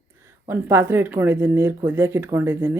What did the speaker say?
ಒಂದು ಪಾತ್ರೆ ಇಟ್ಕೊಂಡಿದ್ದೀನಿ, ನೀರು ಕುದಿಯೋಕೆ ಇಟ್ಕೊಂಡಿದ್ದೀನಿ.